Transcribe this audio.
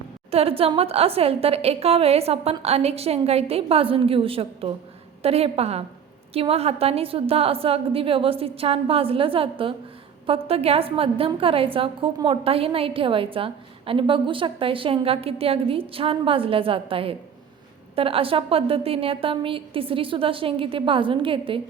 तर जमत असेल तर एका वेळेस आपण अनेक शेंगा इथे भाजून घेऊ शकतो. तर हे पहा, किंवा हाताने सुद्धा असं अगदी व्यवस्थित छान भाजलं जातं. फक्त गॅस मध्यम करायचा, खूप मोठाही नाही ठेवायचा. आणि बघू शकताय शेंगा किती अगदी छान भाजल्या जात आहेत. तर अशा पद्धतीने आता मी तिसरीसुद्धा शेंग इथे भाजून घेते.